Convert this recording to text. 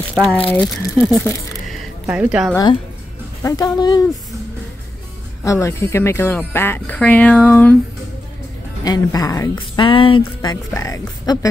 Five. $5. $5. Oh look, you can make a little bat crown. And bags, bags, bags, bags. Oh,